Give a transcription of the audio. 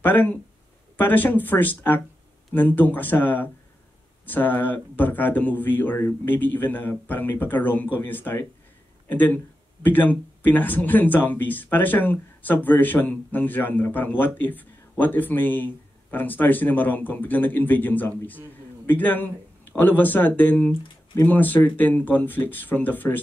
Parang, para siyang first act, nandun ka sa barkada movie or maybe even na parang may pagka-rom-com yung start. And then, biglang pinasok ng zombies. Para siyang subversion ng genre. Parang what if may parang Star Cinema rom-com, biglang nag-invade yung zombies. Biglang, all of a sudden, may mga certain conflicts from the first.